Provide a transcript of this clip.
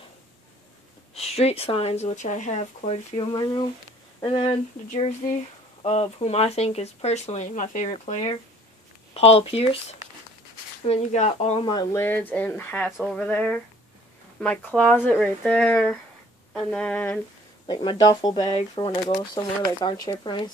Street signs, which I have quite a few in my room. And then the jersey of whom I think is personally my favorite player, Paul Pierce. And then you got all my lids and hats over there. My closet right there. And then like my duffel bag for when I go somewhere like on trip or anything.